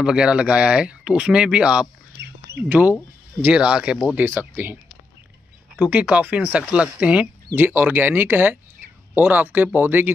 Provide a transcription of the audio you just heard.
वगैरह लगाया है तो उसमें भी आप जो ये राख है वो दे सकते हैं, क्योंकि काफ़ी इंसेक्ट लगते हैं। ये ऑर्गेनिक है और आपके पौधे की।